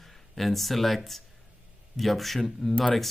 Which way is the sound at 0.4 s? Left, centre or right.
Centre.